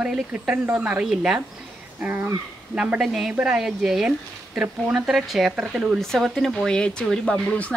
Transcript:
കിട്ടണ്ടോന്നറിയില്ല. നമ്മുടെ നെയ്ബറായ ജയൻ തൃപ്പൂണിത്തുറ ക്ഷേത്രത്തിൽ ഉത്സവത്തിന് പോയേച്ച് ഒരു ബംബ്ലൂസ്.